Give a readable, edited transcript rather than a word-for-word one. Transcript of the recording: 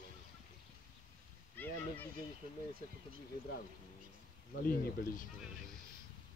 Nie, my widzieliśmy, my jesteśmy tu bliżej bramki. Na linii byliśmy.